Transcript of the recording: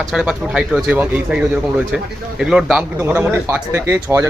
5.5 foot height রয়েছে এবং এই সাইডেও যেরকম রয়েছে, এগুলোর দাম কিন্তু মোটামুটি 5 থেকে 6 হাজার।